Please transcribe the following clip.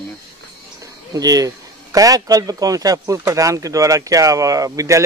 जी, कायाकल्प कौन सा पूर्व प्रधान के द्वारा क्या विद्यालय?